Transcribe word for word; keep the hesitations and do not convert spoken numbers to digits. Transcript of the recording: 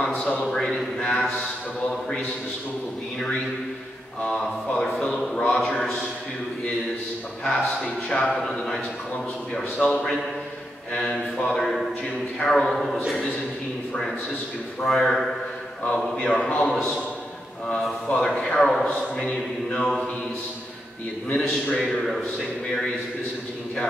Celebrated Mass of all the priests of the Schuylkill Deanery. Uh, Father Philip Rogers, who is a past state chaplain of the Knights of Columbus, will be our celebrant, and Father Jim Carroll, who is a Byzantine Franciscan friar, uh, will be our homilist. Uh, Father Carroll, many of you know, he's the administrator of Saint Mary's Byzantine Catholic